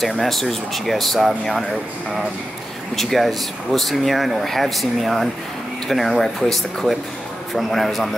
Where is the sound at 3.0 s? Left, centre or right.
Centre.